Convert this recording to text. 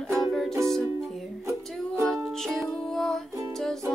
Ever disappear. Do what you want as long.